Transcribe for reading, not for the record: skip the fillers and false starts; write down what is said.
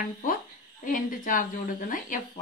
14. എന്ത് ചാർജ് കൊടുക്കുന്നത്? F.